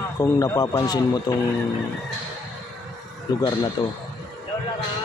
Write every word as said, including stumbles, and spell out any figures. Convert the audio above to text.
Kung napapansin mo tong lugar na to.